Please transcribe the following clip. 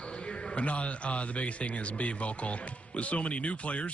But no, the biggest thing is be vocal. With so many new players,